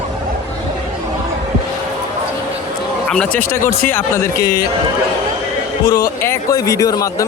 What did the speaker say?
আমরা চেষ্টা করছি আপনাদেরকে পুরো একই ভিডিওর মাধ্যমে।